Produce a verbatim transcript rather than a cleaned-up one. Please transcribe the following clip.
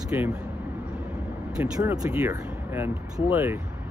Game can turn up the gear and play.